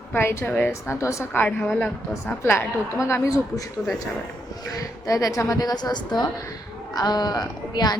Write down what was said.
पाळीच्या वेळेस ना तो असा काढावा लागतो, असा फ्लॅट होतो, मग आम्ही झोपू शकतो त्याच्यावर. तर त्याच्यामध्ये कसं असतं, मी.